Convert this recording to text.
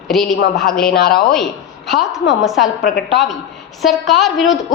રેલીમાં ભાગ લેનારાઓએ હાથમાં મશાલ પ્રગટાવી સરકાર વિરુદ્ધ.